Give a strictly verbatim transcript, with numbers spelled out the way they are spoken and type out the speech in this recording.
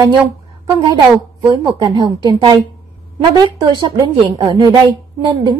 Nhung, con gái đầu với một cành hồng trên tay. Nó biết tôi sắp đến diễn ở nơi đây nên đứng.